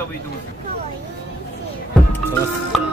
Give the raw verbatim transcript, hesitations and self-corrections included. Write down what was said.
そう。